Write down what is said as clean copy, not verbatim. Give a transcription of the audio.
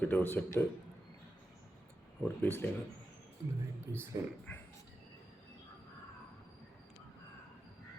ஒரு செட்டு, ஒரு piece line, piece line.